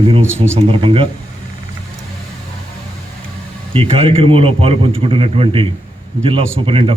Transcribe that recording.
దినోత్సవం సందర్భంగా ఈ కార్యక్రమంలో పాలు పంచుకుంటున్నటువంటి జిల్లా సూపరింటెండెంట్.